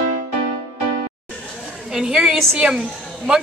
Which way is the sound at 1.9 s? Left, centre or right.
Centre.